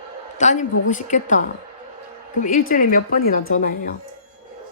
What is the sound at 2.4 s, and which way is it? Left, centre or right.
A woman's voice, left.